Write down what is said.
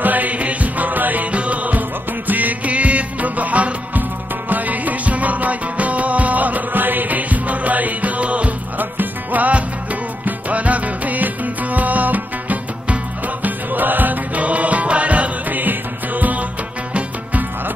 مرة يهج مرة يدوب. وكنتي كيف البحر مرة يهج مرة يدور، مرة يهج مرة يدوب. عرفت واكدوب ولا بغيت نتوب، عرفت واكدوب ولا بغيت نتوب.